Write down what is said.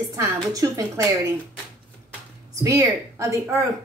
This time with truth and clarity. Spirit of the earth,